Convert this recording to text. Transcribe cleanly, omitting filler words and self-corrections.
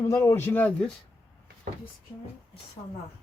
Bunlar orijinaldir. Biz kimin sana.